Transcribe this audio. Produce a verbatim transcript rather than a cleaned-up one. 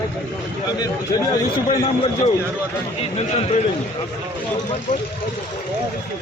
વિશુભાઈ નામ લખજો, Milton trading.